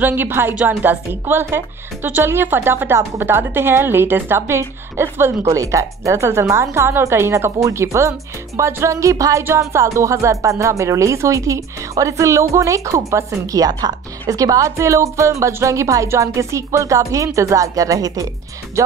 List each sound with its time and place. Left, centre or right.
0.0 s a woman's voice: right